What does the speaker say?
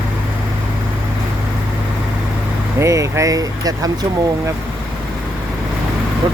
นี่ใครจะทำชั่วโมงครับ